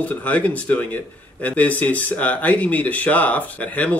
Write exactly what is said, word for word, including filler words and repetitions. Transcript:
Hogan's doing it, and there's this uh, eighty metre shaft at Hamilton.